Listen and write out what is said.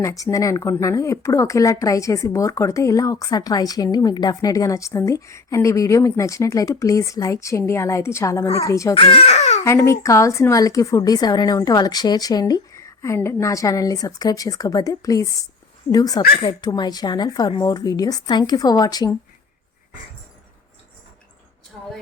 నచ్చిందని అనుకుంటున్నాను. ఎప్పుడు ఒకేలా ట్రై చేసి బోర్ కొడితే ఇలా ఒకసారి ట్రై చేయండి, మీకు డెఫినెట్గా నచ్చుతుంది. అండ్ ఈ వీడియో మీకు నచ్చినట్లయితే ప్లీజ్ లైక్ చేయండి, అలా అయితే చాలామందికి రీచ్ అవుతుంది. అండ్ మీకు కావాల్సిన వాళ్ళకి, ఫుడ్డీస్ ఎవరైనా ఉంటే వాళ్ళకి షేర్ చేయండి. అండ్ నా ఛానల్ని సబ్స్క్రైబ్ చేసుకోకపోతే please do subscribe to my channel for more videos. Thank you for watching. చాలా.